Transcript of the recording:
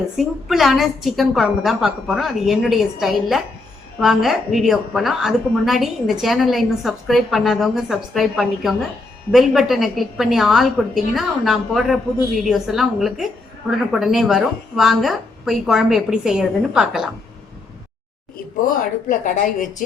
சிம்பிளான சிக்கன் குழம்பு தான் பார்க்க போகிறோம். அது என்னுடைய ஸ்டைலில். வாங்க வீடியோவுக்கு போகலாம். அதுக்கு முன்னாடி இந்த சேனலை இன்னும் சப்ஸ்கிரைப் பண்ணாதவங்க சப்ஸ்கிரைப் பண்ணிக்கோங்க. பெல் பட்டனை கிளிக் பண்ணி ஆல் கொடுத்தீங்கன்னா நான் போடுற புது வீடியோஸ் எல்லாம் உங்களுக்கு உடனுக்குடனே வரும். வாங்க போய் குழம்பு எப்படி செய்யறதுன்னு பார்க்கலாம். இப்போது அடுப்பில் கடாய் வச்சு.